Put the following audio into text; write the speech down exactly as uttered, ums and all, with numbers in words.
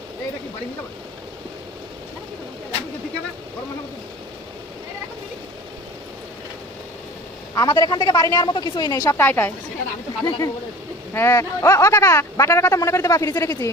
আমাদের এখান থেকে বাড়ি নেওয়ার মতো কিছুই নেই, সব টাইটাই। হ্যাঁ, ও ও কাকা, বাটারের কথা মনে করে দেবা, ফ্রিজে রেখেছি।